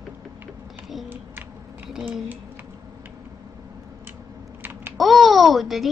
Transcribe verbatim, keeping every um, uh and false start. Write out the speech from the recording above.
Ding, ding. Oh, the.